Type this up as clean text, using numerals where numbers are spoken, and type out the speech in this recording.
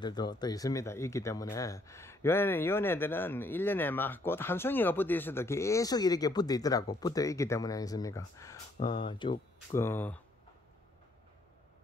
또 있습니다. 있기 때문에 연애들은 1년에 막 꽃 한 송이가 붙어 있어도 계속 이렇게 붙어 있더라고. 붙어 있기 때문에 아니습니까? 쭉.